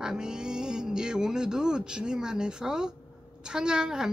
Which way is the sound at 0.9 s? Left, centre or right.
Centre.